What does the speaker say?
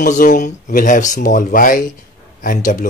Chromosome will have small y and